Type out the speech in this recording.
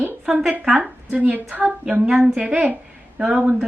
선택한 연준이의 첫 영양제를 여러분들.